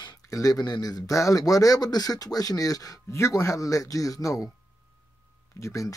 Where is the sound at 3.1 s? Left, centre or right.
Left.